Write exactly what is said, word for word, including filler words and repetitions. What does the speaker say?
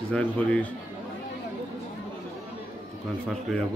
Design করি দোকান ফাট লইয়া।